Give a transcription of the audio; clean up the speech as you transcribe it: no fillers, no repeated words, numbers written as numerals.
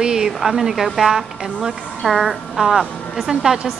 Leave, I'm going to go back and look her up. Isn't that just